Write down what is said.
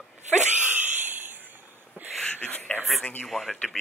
It's everything you want it to be.